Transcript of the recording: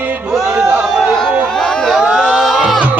Dhoni Dhamani.